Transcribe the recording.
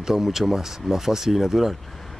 Todo mucho más fácil y natural.